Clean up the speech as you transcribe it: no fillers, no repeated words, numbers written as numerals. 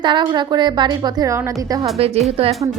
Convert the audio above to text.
তাড়াহুড়া করে বাড়ির পথে রওনা দিতে হবে, যেহেতু এখন।